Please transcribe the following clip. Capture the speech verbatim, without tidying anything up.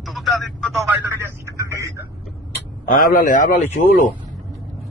¿Tú estás dispuesto a bailarle a siete neguitas? Háblale, háblale, chulo.